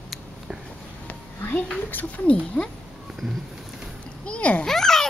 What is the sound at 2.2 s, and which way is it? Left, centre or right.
Speech, left.